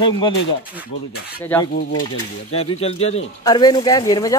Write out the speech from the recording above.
ले जा, गोलू जा। जा। वो चल दिया, क्या तू चल दिया नहीं? अरे वे नु क्या घेर में जा।